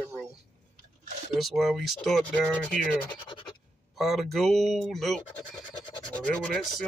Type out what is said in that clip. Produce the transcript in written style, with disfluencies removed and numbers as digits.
Row. That's why we start down here. Pot of gold, nope. Whatever that.